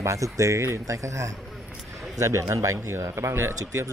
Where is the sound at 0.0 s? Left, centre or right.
Right.